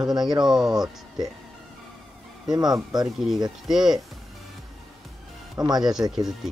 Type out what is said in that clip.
フグ投げろーっつって。で、まあ、バルキリーが来て、まあ、マジアチで削ってい